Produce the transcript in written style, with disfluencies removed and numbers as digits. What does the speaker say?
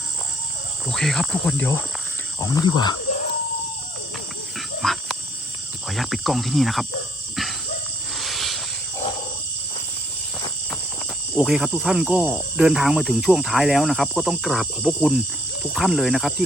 โอเคครับทุกคนเดี๋ยวเอางี้ดีกว่า มา ขออนุญาตปิดกล้องที่นี่นะครับ โอเคครับทุกท่านก็เดินทางมาถึงช่วงท้ายแล้วนะครับ ก็ต้องกราบขอบพระคุณทุกท่านเลยนะครับที่